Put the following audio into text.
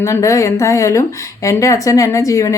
എന്തായാലും എന്റെ അച്ഛൻ എന്നെ ജീവനെ.